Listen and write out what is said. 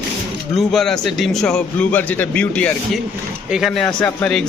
ব্লুবার আছে ডিম সহ, ব্লুবার যেটা বিউটি আর কি। এখানে আছে আপনার।